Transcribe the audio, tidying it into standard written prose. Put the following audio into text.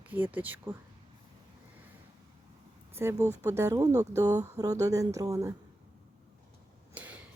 Квіточку. Це був подарунок до рододендрона.